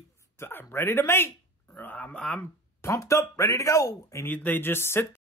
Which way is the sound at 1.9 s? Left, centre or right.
Centre.